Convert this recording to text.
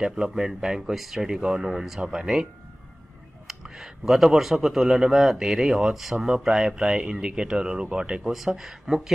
Development ब्याङ्कको study गर्नुहुन्छ भने गत वर्षको तुलनामा धेरै हदसम्म प्राय प्राय इन्डिकेटरहरू घटेको छ। मुख्य।